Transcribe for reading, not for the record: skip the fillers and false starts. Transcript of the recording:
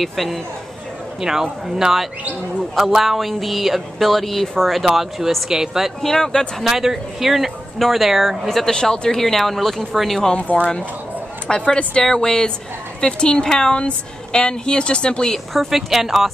And, you know, not allowing the ability for a dog to escape. But, you know, that's neither here nor there. He's at the shelter here now, and we're looking for a new home for him. Fred Astaire weighs 15 pounds, and he is just simply perfect and awesome.